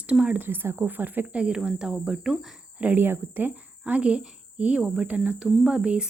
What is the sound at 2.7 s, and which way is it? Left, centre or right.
Speech, right.